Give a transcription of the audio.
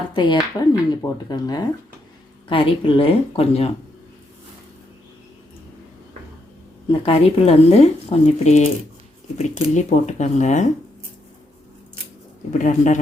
காரத்தை ஏற்ப நீங்கள் போட்டுக்கோங்க. கறிப்புல் கொஞ்சம், இந்த கறிப்புல் வந்து கொஞ்சம் இப்படி இப்படி கிள்ளி போட்டுக்கோங்க. இப்படி ரெண்டாக.